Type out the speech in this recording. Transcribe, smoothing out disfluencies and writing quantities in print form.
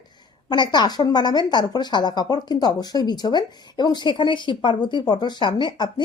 মানে একটা আসন বানাবেন, তার উপরে সাদা কাপড় কিন্তু অবশ্যই বিছোবেন এবং সেখানে শিব পার্বতীর ফটোর সামনে আপনি